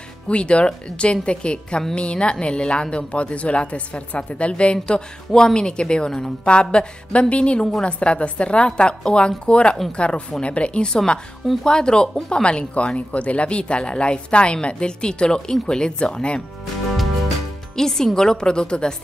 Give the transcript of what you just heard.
Gweedore, gente che cammina nelle lande un po' desolate e sferzate dal vento, uomini che bevono in un pub, bambini lungo una strada sterrata o ancora un carro funebre. Insomma, un quadro un po' malinconico della vita, la lifetime del titolo, in quelle zone. Il singolo, prodotto da